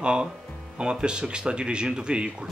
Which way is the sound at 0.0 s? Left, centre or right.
Centre.